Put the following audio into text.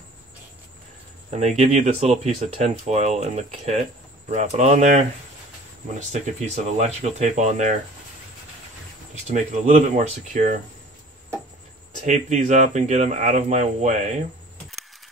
And they give you this little piece of tin foil in the kit. Wrap it on there. I'm going to stick a piece of electrical tape on there just to make it a little bit more secure. Tape these up and get them out of my way.